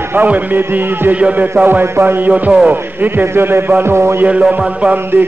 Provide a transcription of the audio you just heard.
And when me DJ, you better wipe on your toe. In case you never know, Yellowman from the